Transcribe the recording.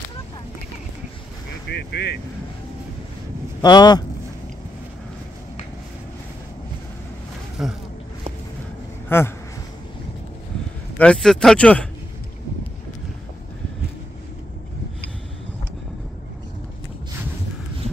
돼. 어. 어. 나이스 탈출.